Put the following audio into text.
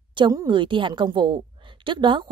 Chống người thi hành công vụ. Trước đó.